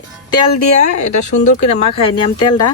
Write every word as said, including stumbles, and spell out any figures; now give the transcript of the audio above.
তেল দিয়া এটা সুন্দর করে মাখাই নিলাম তেলটা।